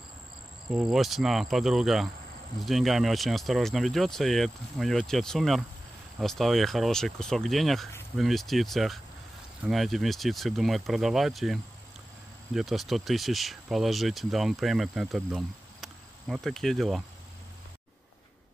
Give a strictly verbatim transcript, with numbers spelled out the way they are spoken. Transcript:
У Остина подруга с деньгами очень осторожно ведется, и это- у нее отец умер, оставил ей хороший кусок денег в инвестициях. Она эти инвестиции думает продавать и где-то сто тысяч положить down payment на этот дом. Вот такие дела.